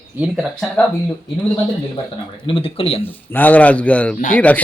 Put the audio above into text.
ఈయనకి రక్షణగా వీళ్ళు 8 మందిని నిలబెడుతున్నారు, 8 దిక్కులు ఎందు నాగరాజు గారికి.